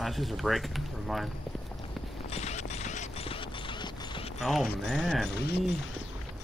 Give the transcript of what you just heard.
That's just a brick. Never mind. Oh man, we...